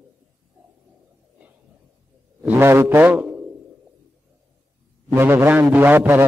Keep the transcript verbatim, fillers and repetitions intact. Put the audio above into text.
Svolto nelle grandi opere.